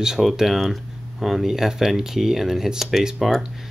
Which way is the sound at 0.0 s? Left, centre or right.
Centre.